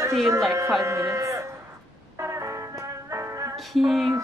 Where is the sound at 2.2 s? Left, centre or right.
Right.